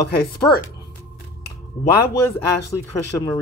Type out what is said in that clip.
Okay, Spirit. Why was Ashley Chrishia Marie